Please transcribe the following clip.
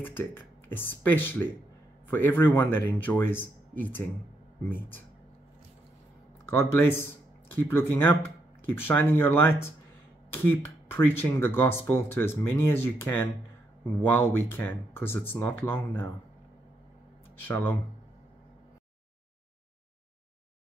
Hectic, especially for everyone that enjoys eating meat. God bless. Keep looking up. Keep shining your light. Keep preaching the gospel to as many as you can while we can, because it's not long now. Shalom.